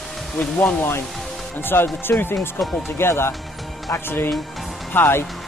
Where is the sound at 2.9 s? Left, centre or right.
Left.